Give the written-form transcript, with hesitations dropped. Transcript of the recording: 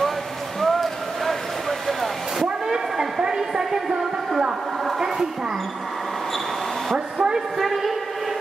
4 minutes and 30 seconds on the clock. Entry pass. Our score is 38.